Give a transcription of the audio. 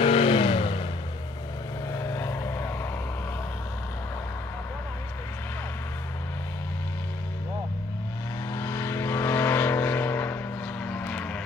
(no speech)